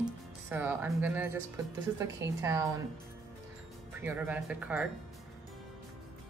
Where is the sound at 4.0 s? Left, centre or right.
Centre.